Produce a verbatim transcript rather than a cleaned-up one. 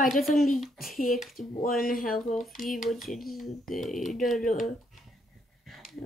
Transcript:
I just only take one health off you, which is good.